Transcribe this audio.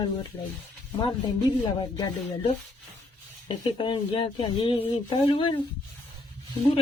એટલે માર દઈ બિરલા વાત જાડો જાડો, જેથી કરીને જ્યાં ત્યાં જે તળ હોય ને.